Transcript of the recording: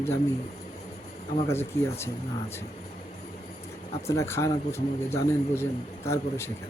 যে আমার কাছে কি আছে না আছে। আপনারা খান আর প্রথম আগে জানেন, বোঝেন, তারপরে শেখেন।